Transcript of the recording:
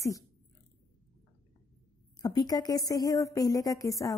सी, अभी का कैसे है और पहले का कैसा।